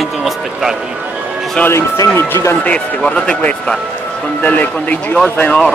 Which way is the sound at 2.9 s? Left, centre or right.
Left.